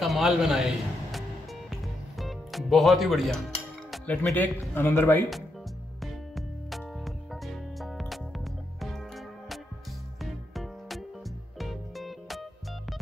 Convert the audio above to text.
कमाल बनाया ये, बहुत ही बढ़िया। Let me take another bite.